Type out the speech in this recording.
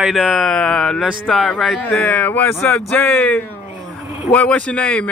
Right, let's start right there. What's up, Jay? What's your name, man?